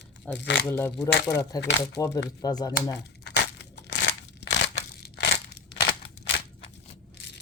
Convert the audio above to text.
আর যেগুলা গুঁড়া করা থাকে ওটা কবে তা জানি না।